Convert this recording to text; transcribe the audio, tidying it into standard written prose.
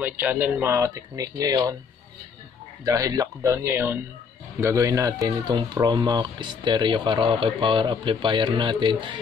My channel, mga kateknik. Ngayon, dahil lockdown ngayon, gagawin natin itong Promax Stereo Karaoke Power Amplifier natin.